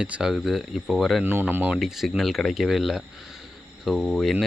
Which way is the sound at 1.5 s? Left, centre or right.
Right.